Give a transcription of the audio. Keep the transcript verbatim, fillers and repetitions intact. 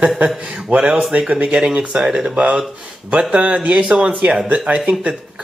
What else they could be getting excited about? But uh, the A S O ones, yeah, the, I think that.